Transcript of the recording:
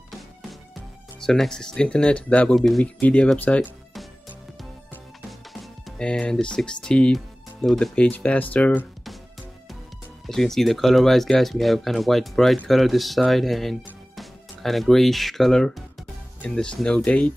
So next is internet, that will be Wikipedia website. And the 60, load the page faster. As you can see, the color wise guys, we have kind of white bright color this side and kind of grayish color in this no date.